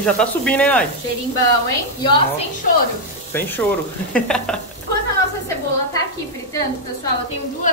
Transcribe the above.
Já tá subindo, hein, Ai? Cheirinho bom, hein? E ó, sem choro. Sem choro. Enquanto a nossa cebola tá aqui fritando, pessoal, eu tenho duas